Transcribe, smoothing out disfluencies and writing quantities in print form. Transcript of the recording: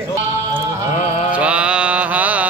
स्वाहा।